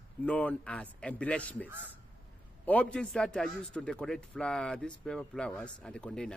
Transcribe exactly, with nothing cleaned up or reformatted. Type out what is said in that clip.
Known as embellishments. Objects that are used to decorate flower, these paper flowers and containers.